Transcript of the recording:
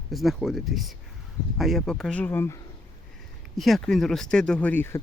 знаходитись. А я покажу вам, як він росте до горіха.